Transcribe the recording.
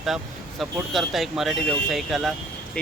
Support करता एक मराठी व्यावसायिकाला. ते.